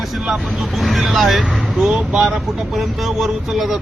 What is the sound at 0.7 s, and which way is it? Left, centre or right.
Speech, centre.